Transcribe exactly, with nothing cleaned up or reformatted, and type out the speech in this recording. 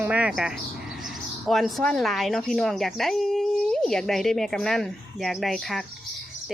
มากอะ อ่อนซ่อนหลายเนาะพี่น้องอยากได้ อยากได้ได้แม่กำนันอยากได้คัก